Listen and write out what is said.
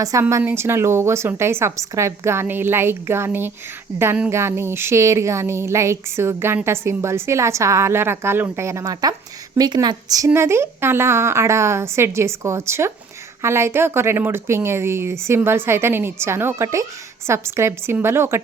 సంబంధించిన లోగోస్ ఉంటాయి. సబ్స్క్రైబ్ కానీ, లైక్ కానీ, డన్ కానీ, షేర్ కానీ, లైక్స్, గంట సింబల్స్, ఇలా చాలా రకాలు ఉంటాయి అన్నమాట. మీకు నచ్చినది అలా ఆడ సెట్ చేసుకోవచ్చు. అలా అయితే ఒక 2-3 సింబల్స్ అయితే నేను ఇచ్చాను. ఒకటి సబ్స్క్రైబ్ సింబల్, ఒకటి.